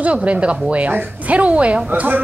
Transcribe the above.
슈즈 브랜드가 뭐예요? 네. 세로예요?